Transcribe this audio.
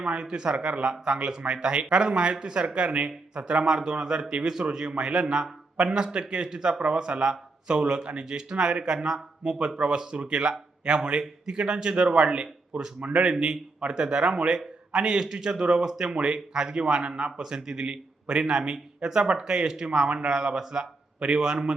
महायुती सरकारला चांगलंच माहीत आहे. कारण महायुती सरकारने 17 मार्च 2023 रोजी महिलांना 50% एसटीचा प्रवासाला सवलत आणि ज्येष्ठ नागरिकांना मोफत प्रवास सुरू केला. यामुळे तिकिटांचे दर वाढले. पुरुष मंडळींनी वाढत्या दरामुळे आणि एसटीच्या दुरवस्थेमुळे खाजगी वाहनांना पसंती दिली. परिणामी याचा फटका एसटी महामंडळाला बसला. परिवहन.